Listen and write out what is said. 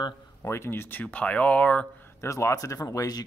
or you can use 2 pi r. There's lots of different ways you